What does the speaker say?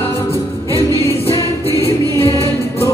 En mi sentimiento.